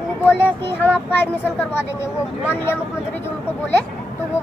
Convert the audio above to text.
वो बोले कि हम आपका एडमिशन करवा देंगे। वो माननीय मुख्यमंत्री जी उनको बोले तो वो।